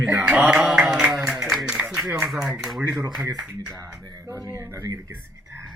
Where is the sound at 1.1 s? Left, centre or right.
Centre.